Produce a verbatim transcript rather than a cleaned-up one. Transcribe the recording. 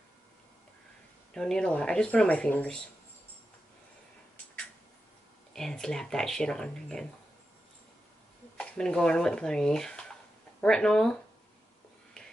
Don't need a lot. I just put on my fingers and slap that shit on again. I'm gonna go in with my retinol.